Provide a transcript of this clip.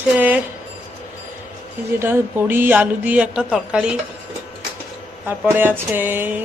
যেটা বড়ি আলু দিয়ে একটা তরকারি, তারপরে আছে।